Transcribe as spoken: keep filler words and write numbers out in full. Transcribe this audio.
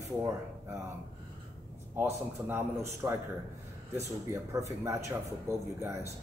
Before, um, awesome, phenomenal striker. This will be a perfect matchup for both you guys.